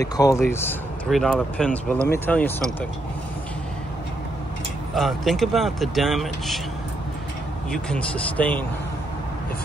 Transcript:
They call these $3 pins, but let me tell you something. Think about the damage you can sustain if